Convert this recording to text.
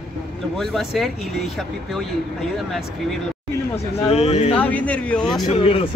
Lo vuelvo a hacer y le dije a Pipe, oye, ayúdame a escribirlo. Bien emocionado, estaba bien nervioso.